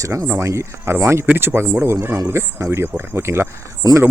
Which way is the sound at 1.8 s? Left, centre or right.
Right.